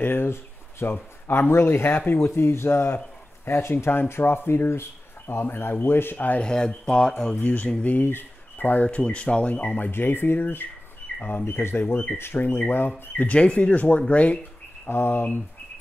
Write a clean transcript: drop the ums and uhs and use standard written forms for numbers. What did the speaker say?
Is. So I'm really happy with these HatchingTime trough feeders, and I wish I'd had thought of using these prior to installing all my J feeders, because they work extremely well. The J feeders work great.